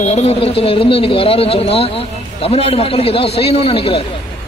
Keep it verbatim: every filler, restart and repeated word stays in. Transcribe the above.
உடம்பு பிரச்சனை இருந்து இன்னைக்கு வராருன்னு சொன்னா தமிழ்நாடு மக்களுக்கு ஏதாவது செய்யணும்னு நினைக்கிறார்.